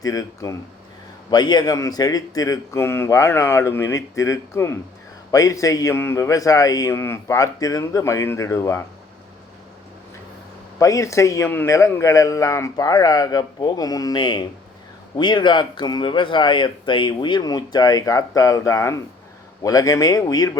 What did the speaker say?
செழித்திருக்கும், வையகம் செழித்திருக்கும், வாழ்நாளும் இனித்திருக்கும். பயிர் செய்யும் விவசாயியும் பார்த்திருந்து மகிழ்ந்திடுவான். பயிர் செய்யும் நிலங்களெல்லாம் பாழாகப் போகும் முன்னே உயிர் காக்கும் விவசாயத்தை உயிர் மூச்சாய் காத்தால்தான் உலகமே உயிர்.